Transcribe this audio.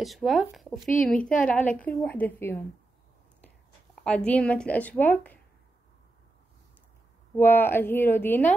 الأشواك، وفي مثال على كل واحدة فيهم. عديمة الأشواك والهيرودينا.